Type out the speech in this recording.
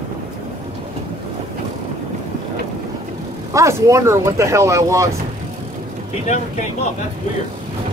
I was wondering what the hell that was. He never came up. That's weird.